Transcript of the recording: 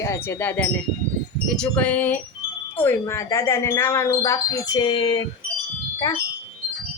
છે દાદાને બીજું કંઈ? ઓયમાં દાદાને નાવાનું બાકી છે કા?